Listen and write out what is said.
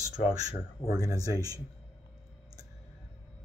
Structure, organization.